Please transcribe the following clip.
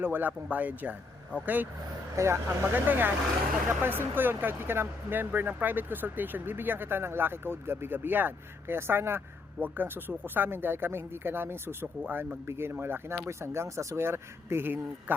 Wala pong bayad dyan. Okay? Kaya ang maganda yan, pag napansin ko yon, kahit di ka ng member ng private consultation, bibigyan kita ng lucky code gabi-gabi yan. Kaya sana huwag kang susuko sa amin dahil kami hindi ka namin susukuan magbigay ng mga lucky numbers hanggang sa swertihin ka.